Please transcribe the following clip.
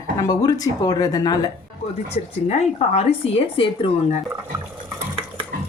நம்ம உரிச்சி போடுறதுனால. கொதிச்சிருச்சுங்க. இப்போ அரிசியை சேர்த்துருவோங்க.